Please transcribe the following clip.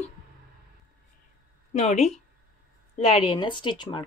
ನೋಡಿ, ಲಾಡಿಯನ್ನು ಸ್ಟಿಚ್.